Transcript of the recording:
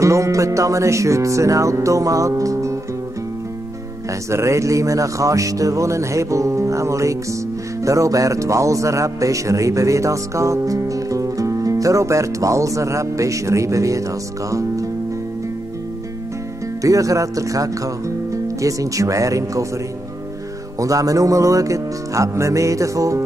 Lumpet an einem Schützenautomat. Ein Rädli in einem Kasten, wo ein Hebel einmal X. Der Robert Walser hat beschrieben, wie das geht. Der Robert Walser hat beschrieben, wie das geht. Bücher hat er keine gehabt, die sind schwer im Koffer. Und wenn man umschaut, hat man mehr davon.